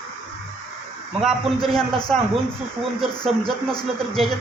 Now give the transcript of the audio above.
मग आपण जर ह्यांना सांगून सुचवून जर समजत नसलं तर ज्याच्या.